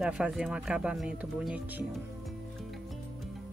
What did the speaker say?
Pra fazer um acabamento bonitinho.